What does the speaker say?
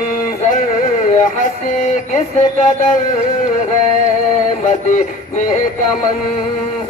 मंज़र हसी किस कदर है, मदीने का मंज़र।